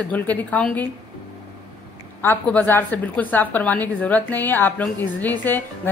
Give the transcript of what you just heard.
धुल के दिखाऊंगी। आपको बाजार से बिल्कुल साफ करवाने की ज़रूरत नहीं है, आप लोग इजीली से।